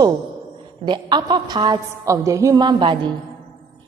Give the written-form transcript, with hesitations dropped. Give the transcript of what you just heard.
The upper part of the human body.